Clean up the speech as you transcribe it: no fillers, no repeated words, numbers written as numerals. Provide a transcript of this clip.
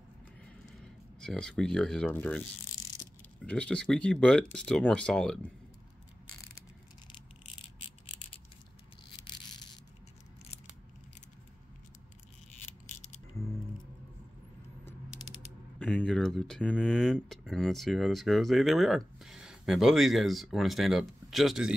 See how squeaky are his arm joints. Just as squeaky, but still more solid. And get our lieutenant, and let's see how this goes. Hey, there we are. Man, both of these guys want to stand up just as